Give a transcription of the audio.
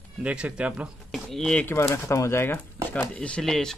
देख सकते हैं आप लोग, ये एक ही बार में ख़त्म हो जाएगा। इसका इसलिए।